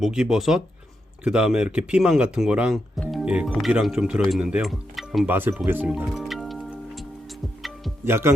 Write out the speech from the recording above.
목이버섯, 그 다음에 이렇게 피망 같은 거랑 고기랑 좀 들어있는데요. 한번 맛을 보겠습니다. 약간.